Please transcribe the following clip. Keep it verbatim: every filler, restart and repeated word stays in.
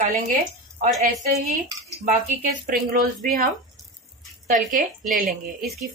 निकालेंगे और ऐसे ही बाकी के स्प्रिंग रोल्स भी हम तल के ले लेंगे। इसकी।